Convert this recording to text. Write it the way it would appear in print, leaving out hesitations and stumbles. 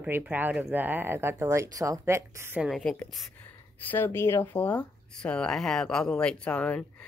Pretty proud of that. I got the lights all fixed and I think it's so beautiful. So I have all the lights on.